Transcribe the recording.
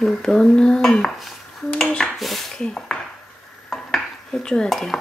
이 면은 한 번씩 이렇게 해줘야 돼요.